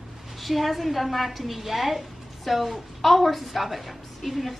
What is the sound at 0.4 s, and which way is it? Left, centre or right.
A woman's voice, centre.